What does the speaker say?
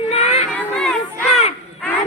नमस्कार.